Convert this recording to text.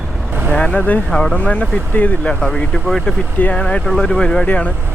ഞാനത് അവിടെ നിന്ന് തന്നെ ഫിറ്റ് ചെയ്തില്ല കേട്ടോ. വീട്ടിൽ പോയിട്ട് ഫിറ്റ് ചെയ്യാനായിട്ടുള്ളൊരു പരിപാടിയാണ്.